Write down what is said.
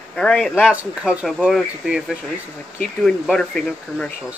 Alright, last one comes from Bodo to 3 official. He says, I keep doing Butterfinger commercials.